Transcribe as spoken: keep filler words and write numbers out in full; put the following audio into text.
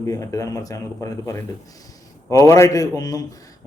മറ്റേതാണ് മറിച്ചാണെന്നൊക്കെ പറഞ്ഞിട്ട് പറയുന്നുണ്ട്. ഓവറായിട്ട് ഒന്നും.